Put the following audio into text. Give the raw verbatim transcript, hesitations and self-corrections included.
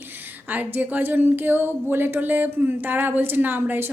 আর যে কজনকেও বলে টলে তারা বলছে না আমরা এসব।